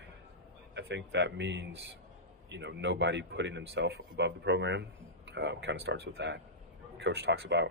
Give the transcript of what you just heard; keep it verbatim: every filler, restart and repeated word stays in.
I think that means, you know, nobody putting himself above the program. Uh, kind of starts with that. Coach talks about